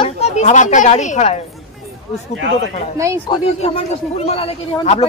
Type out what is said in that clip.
अब आपका गाड़ी खड़ा है, स्कूटी दो तो खड़ा है। नहीं, स्कूटी फूल माला लेके आप लोग।